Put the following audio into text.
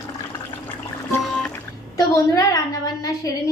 তো বন্ধুরা, রান্না বান্না সেরে।